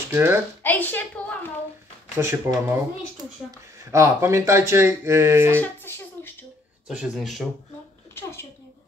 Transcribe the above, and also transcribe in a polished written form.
Szkielet. Ej, się połamał. Co się połamał? Zniszczył się. A, pamiętajcie. Sasza, co się zniszczył? Co się zniszczył? No, część od niego.